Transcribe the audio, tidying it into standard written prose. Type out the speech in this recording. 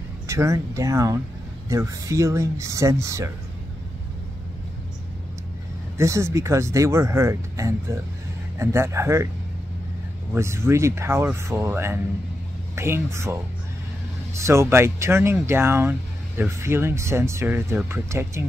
Turned down their feeling sensor. This is because they were hurt, and that hurt was really powerful and painful. So by turning down their feeling sensor, they're protecting